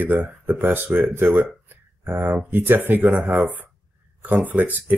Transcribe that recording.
The best way to do it. You're definitely going to have conflicts.